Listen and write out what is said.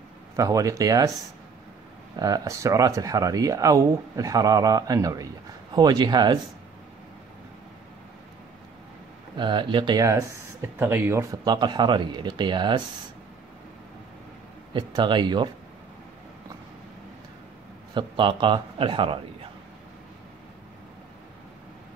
فهو لقياس السعرات الحرارية أو الحرارة النوعية. هو جهاز لقياس التغير في الطاقة الحرارية، لقياس التغير في الطاقة الحرارية.